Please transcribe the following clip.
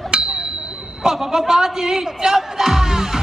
パパパパーティージャンプだ。